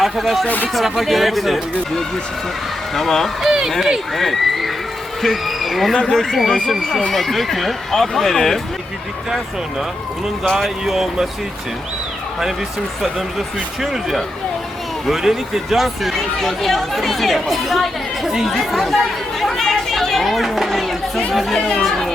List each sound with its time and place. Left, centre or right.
0.0 s speech: centre
0.4 s speech: left
0.7 s speech: centre
3.4 s speech: centre
10.6 s speech: centre
13.8 s speech: centre